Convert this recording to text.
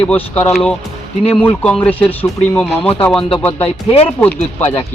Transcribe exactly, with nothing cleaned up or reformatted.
বস করালো তৃণমূল কংগ্রেসের সুপ্রিমো মমতা বন্দ্যোপাধ্যায় ফের প্রদ্যুৎ পাজাকে।